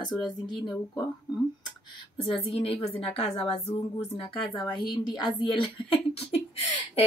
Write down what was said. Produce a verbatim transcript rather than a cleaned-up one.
Sura zingine huko mm? Sura zingine hivyo zinakaa za wazungu, zinakaa za Wahindi, hazieleweki.